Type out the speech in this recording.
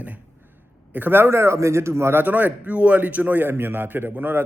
ခင်ဗျားတို့လည်းတော့အမြင်ချင်းတူမှာဒါကျွန်တော်ရဲ့ purely ကျွန်တော်ရဲ့အမြင်သာဖြစ်တယ်ပေါ့နော်။